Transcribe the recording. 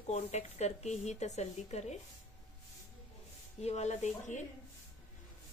Contact करके ही तसल्ली करें। ये वाला देखिए।